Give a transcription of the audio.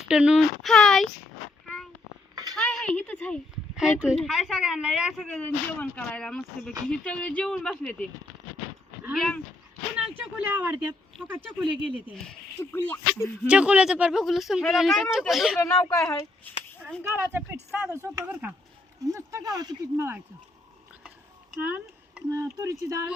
Afternoon. हाय. हाय हाय, इथंच आहे. हाय तू. हाय सगळ्यांना, या सगळेजण जेवण करायला मस्तपैकी. ही सगळे जेवून बसले ते गँग. कुणाला चकुल्या आवडत्यात? हो का, चकुले गेले ते. चकोल्याचं पर बघूला संपलं. ह्याला काय म्हणते, दुसरं नाव काय आहे? आणि गव्हाचं पीठ साधं सोपं बरं का, नुसतं गव्हाचं पीठ मळायचं आणि तुरीची डाळ.